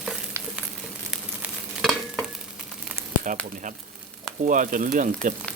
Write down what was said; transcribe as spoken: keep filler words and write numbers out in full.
ครับผมนี่ครับ คั่วจนเรื่องเกือบ